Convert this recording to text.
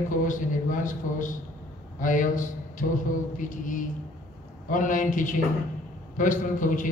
Course and advanced course, IELTS, TOEFL, PTE, online teaching, personal coaching.